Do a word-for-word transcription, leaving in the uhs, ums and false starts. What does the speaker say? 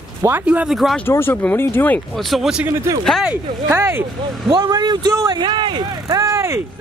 Why do you have the garage doors open? What are you doing? Well, so what's he gonna do? Hey, hey, what are you doing? Hey, hey!